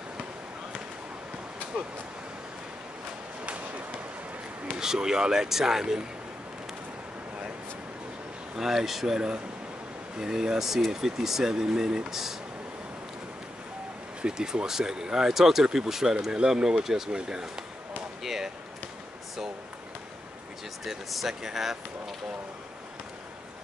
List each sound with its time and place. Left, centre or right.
3.4 s a sound: right
4.7 s speech: centre
8.5 s speech: centre
14.2 s speech: centre
20.8 s speech: centre